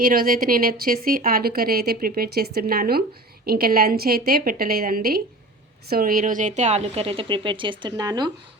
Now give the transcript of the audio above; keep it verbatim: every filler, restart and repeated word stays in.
ఈరోజైతే నేను వచ్చేసి ఆలు కర్రీ అయితే ప్రిపేర్ చేస్తున్నాను. ఇంకా లంచ్ అయితే పెట్టలేదండి. సో ఈరోజైతే ఆలు కర్రీ అయితే ప్రిపేర్ చేస్తున్నాను.